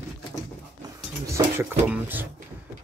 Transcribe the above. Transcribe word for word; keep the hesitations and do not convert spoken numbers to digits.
I'm such a clumps.